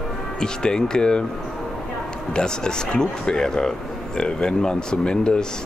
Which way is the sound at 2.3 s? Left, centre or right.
Centre.